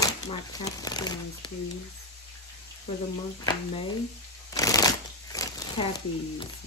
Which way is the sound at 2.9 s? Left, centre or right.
Centre.